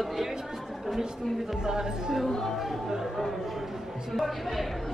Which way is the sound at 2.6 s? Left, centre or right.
Centre.